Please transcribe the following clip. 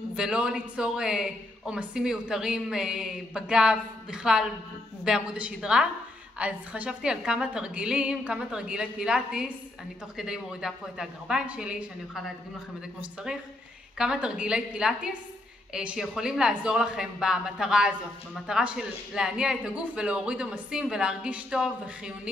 ולא ליצור עומסים מיותרים בגב, בכלל בעמוד השדרה. אז חשבתי על כמה תרגילים, כמה תרגילי פילאטיס, אני תוך כדי מורידה פה את הגרביים שלי, שאני אוכל להדגים לכם את זה כמו שצריך, כמה תרגילי פילאטיס שיכולים לעזור לכם במטרה הזאת, במטרה של להניע את הגוף ולהוריד עומסים ולהרגיש טוב וחיוני.